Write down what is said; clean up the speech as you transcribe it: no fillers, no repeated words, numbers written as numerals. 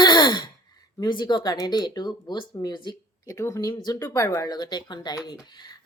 মিউজিকৰ কাৰণে দেই, এইটো বুষ্ট মিউজিক, এইটোও শুনিম যোনটো পাৰোঁ। আৰু লগতে এখন ডায়েৰী।